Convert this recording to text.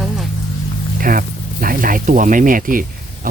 ครับ หลายหลายตัวไหมแม่ที่เอา